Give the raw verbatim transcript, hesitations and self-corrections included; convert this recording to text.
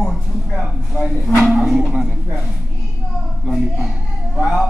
Two families right here. Learn New Planet. Two families. Learn New Planet. Ralph.